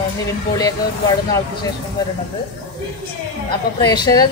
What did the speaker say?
നിവിൻ പോളിയൊക്കെ ഒരുപാട് നാൾക്ക് ശേഷം വരുന്നത്. അപ്പോൾ പ്രേക്ഷകർ.